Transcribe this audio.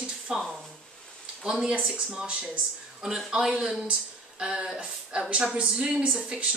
Farm on the Essex marshes, on an island, which I presume is a fictional.